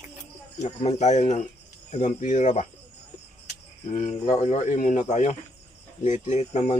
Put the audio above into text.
Napaman tayo ng ibang pira ba? Law-law muna tayo. Liit-liit naman.